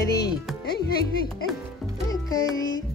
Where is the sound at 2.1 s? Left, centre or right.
Centre.